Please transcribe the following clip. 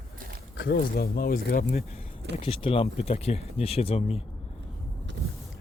Crossland, mały, zgrabny. Jakieś te lampy takie nie siedzą mi.